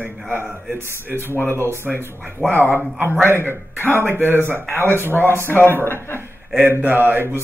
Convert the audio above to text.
It's one of those things where, like, wow, I'm writing a comic that is an Alex Ross cover, and it was.